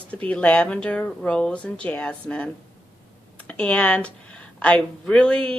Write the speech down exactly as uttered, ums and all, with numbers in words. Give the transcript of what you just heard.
To be lavender, rose, and jasmine. And I really